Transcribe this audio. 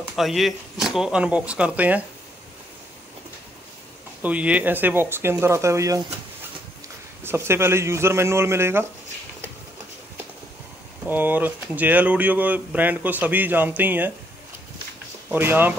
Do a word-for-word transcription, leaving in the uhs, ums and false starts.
आइए इसको अनबॉक्स करते हैं। तो ये ऐसे बॉक्स के अंदर आता है भैया। सबसे पहले यूज़र मैनुअल मिलेगा और J L audio को ब्रांड को सभी जानते ही हैं। और यहाँ।